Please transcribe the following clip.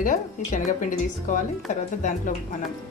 ఈ శనగపిండి తీసుకోవాలి. తర్వాత దాంట్లో మనం